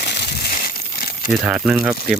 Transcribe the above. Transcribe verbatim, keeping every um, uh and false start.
อยู่ถาดหนึงครับเต็ม